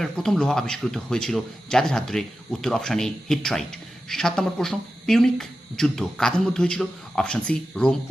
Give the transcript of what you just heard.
প্রথম লোহা আবিষ্কৃত হয়েছিল যাদের হাত ধরে? উত্তর অপশান এ হিট্টাইট। 7 নম্বর প্রশ্ন, পিউনিক যুদ্ধ কাদের মধ্যে হয়েছিল? Option C Rome.